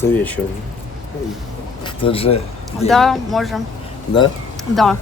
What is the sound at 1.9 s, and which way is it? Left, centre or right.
Speech, centre.